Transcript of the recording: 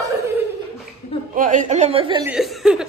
A minha mãe feliz.